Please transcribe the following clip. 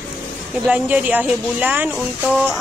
Ini belanja di akhir bulan untuk